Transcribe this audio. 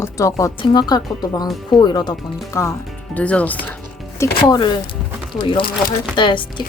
이것저것 생각할 것도 많고 이러다 보니까 늦어졌어요. 스티커를 또 이런 거 할 때 스티커.